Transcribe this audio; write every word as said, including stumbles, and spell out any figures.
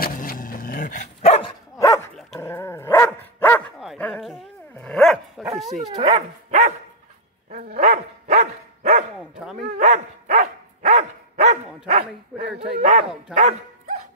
All right, Lucky. All right, Lucky. Lucky sees Tommy. Come on, Tommy. Come on, Tommy. Quit irritating the dog, Tommy.